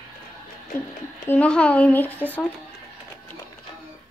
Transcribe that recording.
You know how he makes this one?